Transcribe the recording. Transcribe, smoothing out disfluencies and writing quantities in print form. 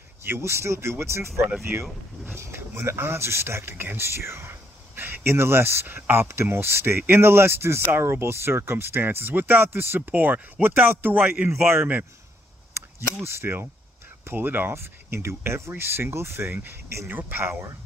You will still do what's in front of you when the odds are stacked against you. In the less optimal state, in the less desirable circumstances, without the support, without the right environment, you will still pull it off and do every single thing in your power.